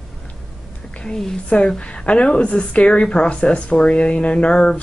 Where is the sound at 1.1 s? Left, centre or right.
Centre.